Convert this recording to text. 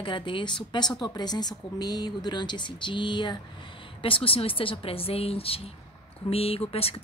Agradeço, peço a tua presença comigo durante esse dia. Peço que o Senhor esteja presente comigo, peço que